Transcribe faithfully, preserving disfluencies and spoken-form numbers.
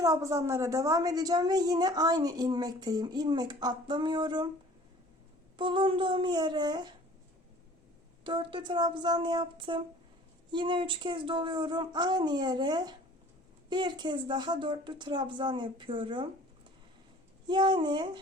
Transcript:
Trabzanlara devam edeceğim ve yine aynı ilmekteyim. İlmek atlamıyorum. Bulunduğum yere dörtlü trabzan yaptım. Yine üç kez doluyorum. Aynı yere bir kez daha dörtlü trabzan yapıyorum. Yani.